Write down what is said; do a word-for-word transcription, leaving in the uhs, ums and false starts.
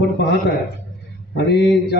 आपण पाहत आहे आणि ज्या.